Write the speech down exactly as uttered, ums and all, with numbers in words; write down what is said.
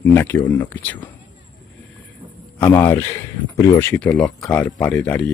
নাকি অন্য কিছু? আমার প্রিয় শীতলক্ষ্যার পাড়ে দাঁড়িয়ে।